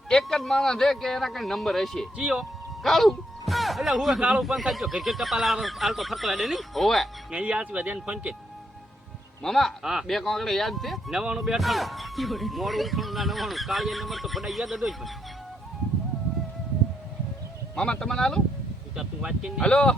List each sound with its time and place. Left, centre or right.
0.1 s speech: centre
2.1 s speech: centre
2.4 s speech: centre
7.3 s speech: centre
9.4 s speech: centre
9.8 s speech: centre
10.2 s speech: centre
17.7 s speech: centre
18.9 s speech: centre
19.5 s speech: centre